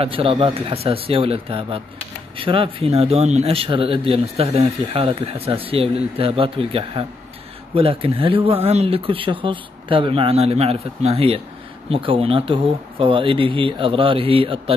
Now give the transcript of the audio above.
شرابات الحساسية والالتهابات. شراب فينادون من أشهر الأدوية المستخدمة في حالة الحساسية والالتهابات والقحة، ولكن هل هو آمن لكل شخص؟ تابع معنا لمعرفة ما هي مكوناته، فوائده، أضراره، الطريقة.